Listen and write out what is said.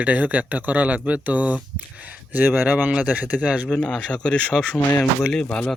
এটাই হোক একটা করা লাগবে। তো যে ভাইরা বাংলাদেশে থেকে আসবেন, আশা করি সব সময় আমি বলি ভালো।